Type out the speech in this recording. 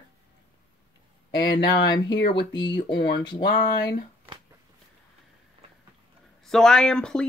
And now I'm here with the orange line. So I am pleased.